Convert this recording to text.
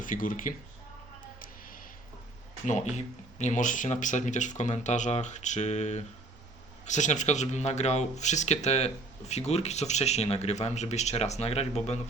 Figurki. No i nie możecie napisać mi też w komentarzach, czy chcecie na przykład, żebym nagrał wszystkie te figurki, co wcześniej nagrywałem, żeby jeszcze raz nagrać, bo będą.